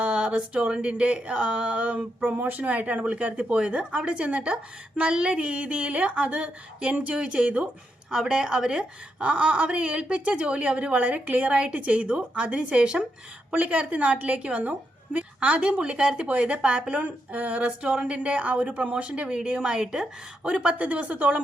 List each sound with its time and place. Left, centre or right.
0.0 s a woman's voice: right
9.3 s a woman's voice: right
13.5 s a woman's voice: right